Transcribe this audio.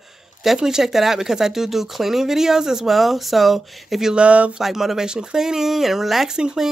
Definitely check that out because I do cleaning videos as well. So if you love like motivation cleaning and relaxing cleaning,